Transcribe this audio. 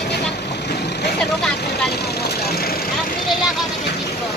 Wis seru kabeh paling ngomong ya. Alhamdulillah kok nek tiba.